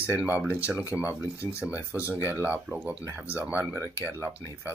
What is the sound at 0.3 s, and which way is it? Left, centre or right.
Speech, centre.